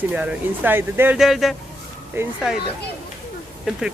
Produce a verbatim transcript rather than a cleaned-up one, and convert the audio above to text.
열심히 하러. Inside. There, there, there. Inside. 연필.